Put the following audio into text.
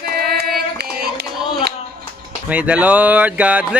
Birthday to you. May the Lord God bless.